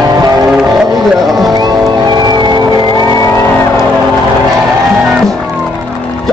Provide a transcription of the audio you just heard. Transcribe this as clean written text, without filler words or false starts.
Oh, yeah.